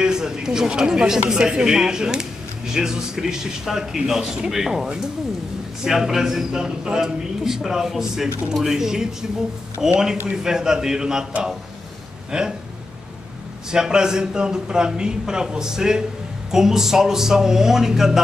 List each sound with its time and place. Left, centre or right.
0.0 s a woman's voice: centre
5.9 s a woman's voice: centre
12.3 s a woman's voice: centre
13.7 s a woman's voice: centre